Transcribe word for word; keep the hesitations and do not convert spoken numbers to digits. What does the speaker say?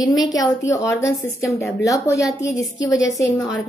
इनमें क्या होती है, organ system develop हो जाती है, जिसकी वजह से इनमें।